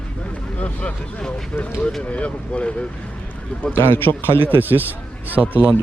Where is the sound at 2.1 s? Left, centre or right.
Left.